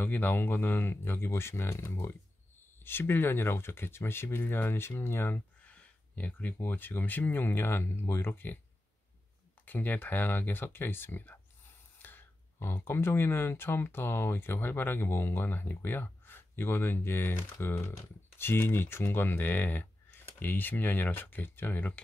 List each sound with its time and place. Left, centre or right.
0.0 s speech: left
5.6 s speech: left
9.7 s speech: left